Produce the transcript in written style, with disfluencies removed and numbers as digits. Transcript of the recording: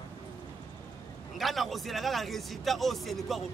Ngai nakozela kaka résultat oyo CENCO.